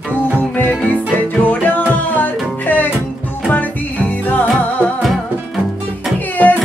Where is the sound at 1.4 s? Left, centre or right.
Left.